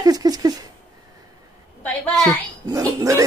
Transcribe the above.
Bye bye.